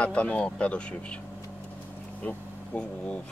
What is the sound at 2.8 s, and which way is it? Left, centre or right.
Speech, centre.